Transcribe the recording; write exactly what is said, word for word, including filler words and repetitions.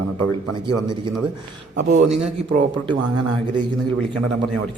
കേട്ടോ വിൽപ്പനയ്ക്ക് വന്നിരിക്കുന്നത്. അപ്പോൾ നിങ്ങൾക്ക് ഈ പ്രോപ്പർട്ടി വാങ്ങാൻ ആഗ്രഹിക്കുന്നെങ്കിൽ വിളിക്കേണ്ട നമ്പർ ഞാൻ ഒരിക്കൽ.